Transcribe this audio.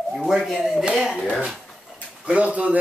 You working in there? Yeah. Close to the.